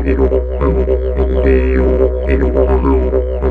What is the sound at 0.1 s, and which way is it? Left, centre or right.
Music, left.